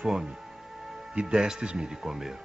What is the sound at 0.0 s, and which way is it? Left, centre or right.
Music, centre.